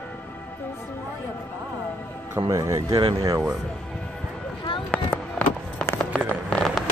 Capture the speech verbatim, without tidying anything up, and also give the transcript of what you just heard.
Come in here. Get in here with me. Get in here.